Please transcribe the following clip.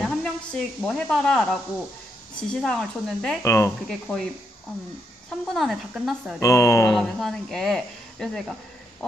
한 명씩 뭐 해봐라 라고 지시사항을 줬는데 그게 거의 한 3분 안에 다 끝났어요. 내가 돌아가면서 하는 게. 그래서 내가